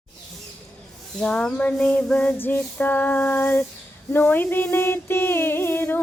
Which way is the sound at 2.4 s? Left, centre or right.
Left.